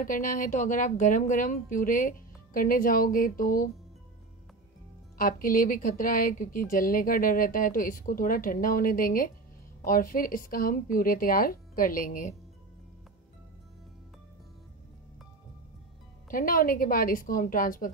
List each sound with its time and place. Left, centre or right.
0.0 s a woman's voice: left
5.1 s a woman's voice: left
16.3 s a woman's voice: left